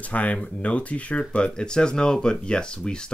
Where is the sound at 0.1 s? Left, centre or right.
Left.